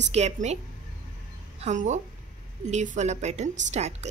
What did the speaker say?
इस गैप में हम वो लीफ वाला पैटर्न स्टार्ट करें।